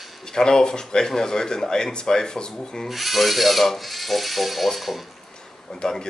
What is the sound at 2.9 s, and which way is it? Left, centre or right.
Speech, centre.